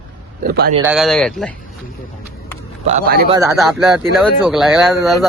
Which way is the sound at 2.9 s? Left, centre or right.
Right.